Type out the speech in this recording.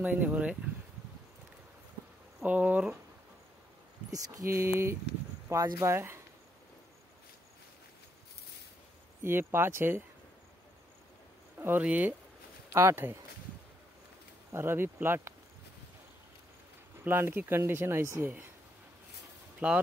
महीने हो रहे और इसकी 5 बाय ये 5 है और ये 8 है। और अभी प्लांट की कंडीशन ऐसी है। फ्लावर।